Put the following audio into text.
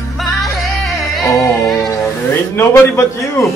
Oh, there ain't nobody but you.